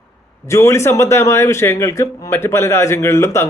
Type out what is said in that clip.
ജോലി സംബന്ധമായ വിഷയങ്ങൾക്ക് മറ്റ് പല രാജ്യങ്ങളിലും.